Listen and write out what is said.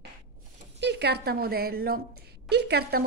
Il cartamodello. Il cartamodello.